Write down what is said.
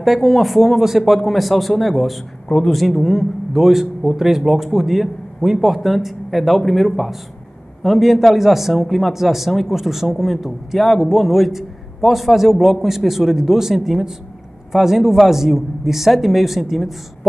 Até com uma forma você pode começar o seu negócio, produzindo 1, 2 ou 3 blocos por dia. O importante é dar o primeiro passo. Ambientalização, climatização e construção comentou. Tiago, boa noite. Posso fazer o bloco com espessura de 12 centímetros, fazendo o vazio de 7,5 centímetros?